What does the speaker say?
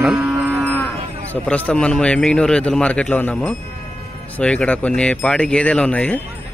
So ప్రస్తుతం మనము ఎమ్మిగనూరు ఎద్దుల మార్కెట్లో ఉన్నాము. సో ఇక్కడ కొన్ని పాడి గేదెలు ఉన్నాయి.